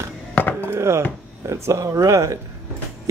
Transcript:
Yeah, that's all right.